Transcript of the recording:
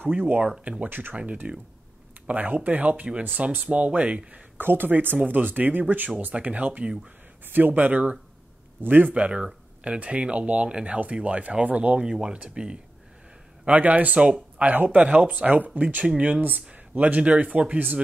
Who you are and what you're trying to do. But I hope they help you in some small way cultivate some of those daily rituals that can help you feel better, live better, and attain a long and healthy life, however long you want it to be. All right, guys, so I hope that helps. I hope Li Qingyun's legendary 4 pieces of